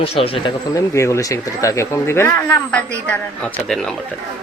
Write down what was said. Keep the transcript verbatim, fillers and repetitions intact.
সরাসরি তাকে ফোন দিবেন, বিয়ে করলে সেক্ষেত্রে তাকে ফোন দিবেন। না, নাম্বার দিই, দাঁড়ান। আচ্ছা, দেন নাম্বারটা।